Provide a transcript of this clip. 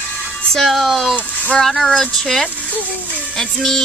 So, we're on a road trip. It's me,